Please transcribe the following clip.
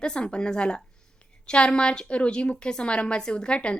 संपन्न झाला. 4 मार्च रोजी मुख्य समारंभाचे उद्घाटन.